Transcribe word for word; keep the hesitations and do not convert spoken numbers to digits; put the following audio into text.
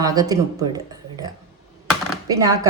പാകത്തിന് ഉപ്പ് ഇടുക ഇടുക. പിന്നെ ആ.